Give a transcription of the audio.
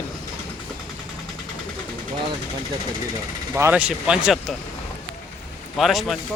1275 गेलं. 1275, 1200.